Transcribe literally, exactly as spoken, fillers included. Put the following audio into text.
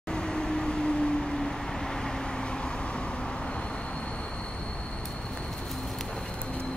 (no speech)